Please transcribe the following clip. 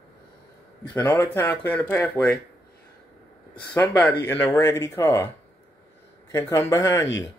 You spend all the time clearing the pathway. Somebody in a raggedy car can come behind you.